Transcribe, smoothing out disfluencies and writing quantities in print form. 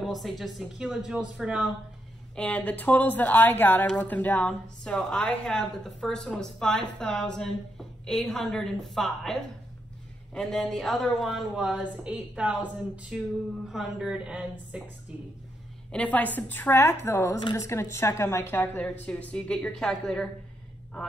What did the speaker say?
We'll say just in kilojoules for now. And the totals that I got, I wrote them down. So I have that the first one was 5,805. And then the other one was 8,260. And if I subtract those, I'm just gonna check on my calculator too. So you get your calculator.